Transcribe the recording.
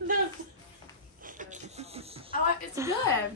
Oh, it's good.